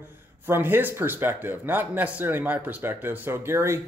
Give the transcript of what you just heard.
from his perspective, not necessarily my perspective. So Gary,